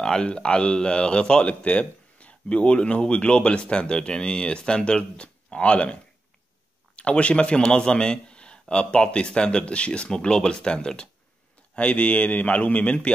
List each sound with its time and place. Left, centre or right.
0.0 s speech: centre
0.3 s speech: left
7.0 s speech: left
11.7 s a man's voice: left